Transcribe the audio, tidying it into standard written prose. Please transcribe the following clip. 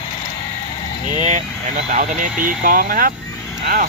นี่ไดโนเสาร์ตัวนี้ตีกลองนะครับอ้าว